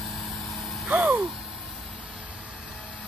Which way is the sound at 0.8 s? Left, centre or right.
Centre.